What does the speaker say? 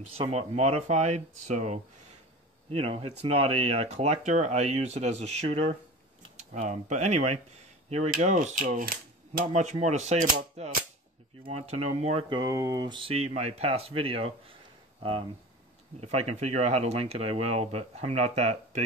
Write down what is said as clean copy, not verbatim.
Somewhat modified, so you know, it's not a collector. I use it as a shooter. But anyway, here we go. So not much more to say about this. If you want to know more, go see my past video. If I can figure out how to link it, I will, but I'm not that big.